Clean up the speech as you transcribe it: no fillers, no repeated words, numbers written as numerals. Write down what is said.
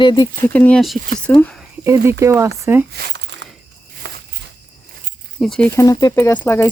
এদিক থেকে নিয়ে আসি কিছু, এদিকেও আছে। এই যে এখানে পেঁপে গাছ লাগাইছি।